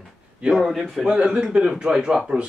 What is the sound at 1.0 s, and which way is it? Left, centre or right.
A man's voice, right.